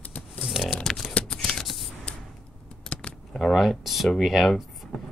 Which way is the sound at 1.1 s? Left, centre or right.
Centre.